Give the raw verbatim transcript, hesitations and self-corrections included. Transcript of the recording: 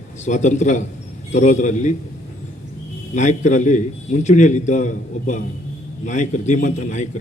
ಸ್ವಾತಂತ್ರ್ಯ ತರೋದರಲ್ಲಿ ನಾಯಕರಲ್ಲಿ ಮುಂಚೂಣಿಯಲ್ಲಿದ್ದ ಒಬ್ಬ ನಾಯಕರು, ಧೀಮಂತ ನಾಯಕರು.